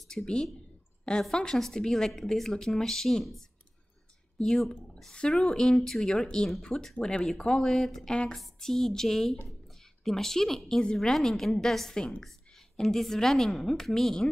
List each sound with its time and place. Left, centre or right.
0.1 s speech: centre